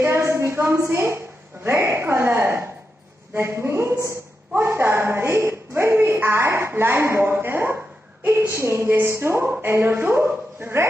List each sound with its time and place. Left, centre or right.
0.0 s a woman's voice: right